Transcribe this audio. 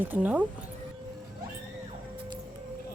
వెళ్తున్నాం.